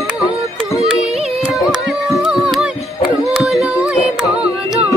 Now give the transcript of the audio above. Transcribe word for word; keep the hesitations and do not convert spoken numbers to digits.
খুলি।